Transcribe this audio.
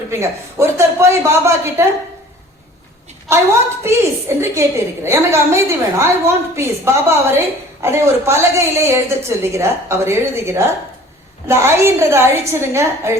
இருப்பீங்க. ஒருத்தர் போய் பாபா கிட்ட "I want peace" என்று கேட்டு இருக்கிறார். எனக்கு அமைதி வேணும், I want peace. Baba அவரை அதை ஒரு பலகையிலே எழுத சொல்லுகிறார். அவர் எழுதுகிறார். அந்த ஐன்றதை அழிச்சிருங்க.